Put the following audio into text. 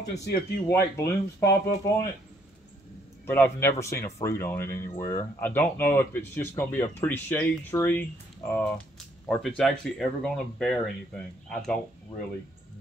Often see a few white blooms pop up on it, but I've never seen a fruit on it anywhere. I don't know if it's just going to be a pretty shade tree or if it's actually ever going to bear anything. I don't really